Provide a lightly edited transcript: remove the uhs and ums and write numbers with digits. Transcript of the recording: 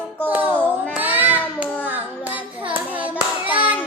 โกมะม่วง เธอเมลอน